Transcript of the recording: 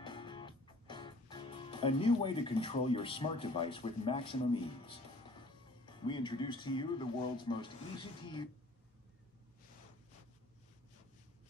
A new way to control your smart device with maximum ease. We introduce to you the world's most easy to use.